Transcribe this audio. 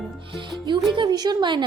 ইউভিকা ভীষণ বায়না।